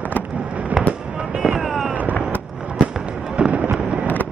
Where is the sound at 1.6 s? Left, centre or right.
Centre.